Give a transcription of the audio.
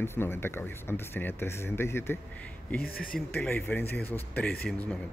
390 caballos. Antes tenía 367 y se siente la diferencia de esos 390.